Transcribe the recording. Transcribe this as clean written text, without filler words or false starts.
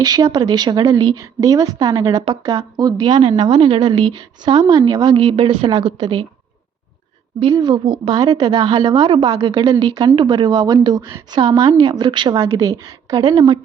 Asia ಪ್ರದೇಶಗಳಲ್ಲಿ ದೇವಸ್ಥಾನಗಳ ಪಕ್ಕ, ಉದ್ಯಾನವನಗಳಲ್ಲಿ ಸಾಮಾನ್ಯವಾಗಿ ಬೆಳೆಸಲಾಗುತ್ತದೆ. ಬಿಲ್ವವು ಭಾರತದ ಹಲವಾರು ಭಾಗಗಳಲ್ಲಿ ಕಂಡುಬರುವ ಒಂದು ಸಾಮಾನ್ಯ ವೃಕ್ಷವಾಗಿದೆ. ಕಡಲಮಟ್ಟ.